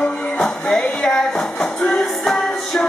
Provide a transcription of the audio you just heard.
Beyler.